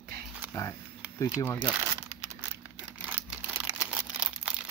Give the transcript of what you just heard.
All right. 3, 2, 1, go.